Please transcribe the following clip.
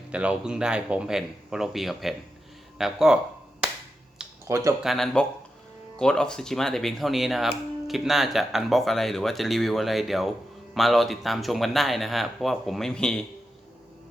แต่เราเพิ่งได้พร้อมแผ่นเพราะเรา pre กับแผ่นนะครับก็ ขอจบการ unbox Ghost of Tsushima แต่เพียงเท่านี้นะครับ คลิปหน้าจะ unbox อะไรหรือว่าจะรีวิวอะไรเดี๋ยวมารอติดตามชมกันได้นะฮะ เพราะว่าผมไม่มี